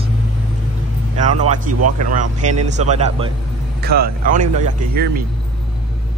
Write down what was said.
And I don't know why I keep walking around panting and stuff like that, but I don't even know y'all can hear me.